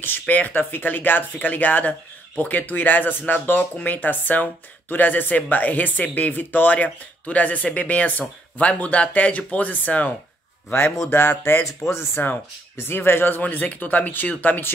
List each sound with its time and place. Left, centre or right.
0.0 s speech: left
11.1 s speech: left